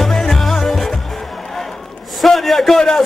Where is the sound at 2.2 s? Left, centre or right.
Centre.